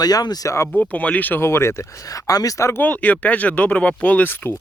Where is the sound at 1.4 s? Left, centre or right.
Left.